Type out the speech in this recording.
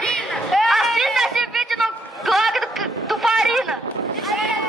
Assista esse vídeo no blog do Farina.